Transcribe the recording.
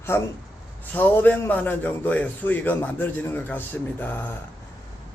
한 400, 500만 원 정도의 수익은 만들어지는 것 같습니다.